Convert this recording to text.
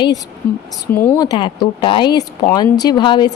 Smooth, এতটাই spongy ভাব।